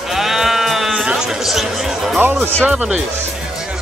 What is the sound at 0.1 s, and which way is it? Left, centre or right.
Sheep, centre.